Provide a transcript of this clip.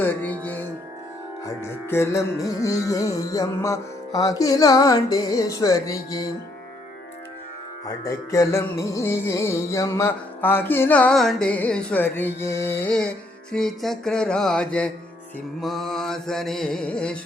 அடைக்கலம் நீயே அம்மா அகிலாண்டேஸ்வரியே, அடைக்கலம் நீயே அம்மா அகிலாண்டேஸ்வரியே, ஸ்ரீ சக்கரராஜ சிம்மாசனேஸ்வரியே.